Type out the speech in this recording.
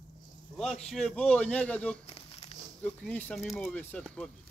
Lakše je boj njega dok nisam imao ove sad pobjede.